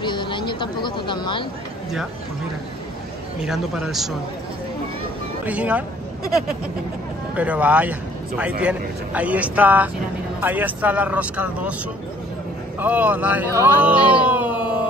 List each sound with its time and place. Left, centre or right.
0.0 s speech: centre
3.4 s speech: centre
5.4 s speech: centre
7.3 s speech: centre
12.7 s speech: centre